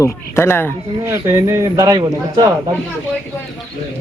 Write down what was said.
তাই না? দাঁড়াইবো না, বুঝছো?